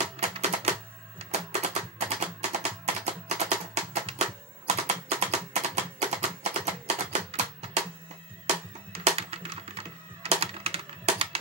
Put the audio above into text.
(no speech)